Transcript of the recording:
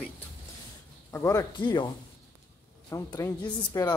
Feito. Agora aqui, ó, é um trem desesperador.